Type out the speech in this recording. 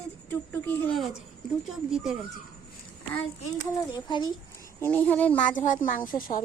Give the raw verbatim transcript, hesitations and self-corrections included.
টুকটুকি হেরে গেছে, দু চোখ জিতে গেছে। আর এই হলো রেফারি, ইনি হলেন মাছ ভাত মাংস সব।